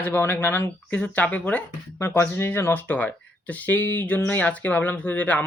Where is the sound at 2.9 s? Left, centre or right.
Left.